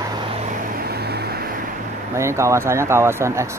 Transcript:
Ini kawasannya kawasan ex.